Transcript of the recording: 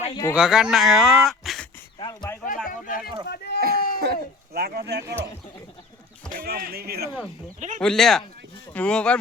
ભૂખા કાઢ નાખે હો. બોલ્યા બૂમો પર.